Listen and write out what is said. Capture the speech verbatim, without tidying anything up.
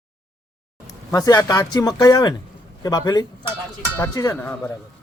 માસી, આ કાચી મકાઈ આવે ને કે બાફેલી? કાચી છે ને? હા, બરાબર.